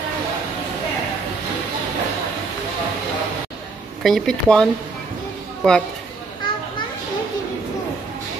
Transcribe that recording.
Can you pick one? What?